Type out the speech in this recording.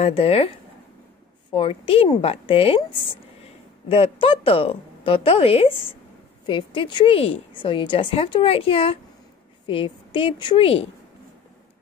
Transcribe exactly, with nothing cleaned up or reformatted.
Another fourteen buttons. The total, total is fifty-three. So you just have to write here fifty-three.